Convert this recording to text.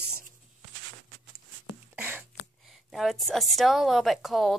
Now it's still a little bit cold.